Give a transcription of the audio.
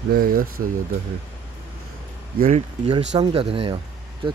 네, 여섯, 여덟, 열 상자 되네요.